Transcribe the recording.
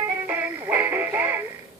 And what we can.